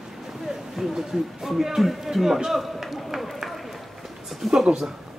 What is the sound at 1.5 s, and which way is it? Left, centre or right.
Speech, centre.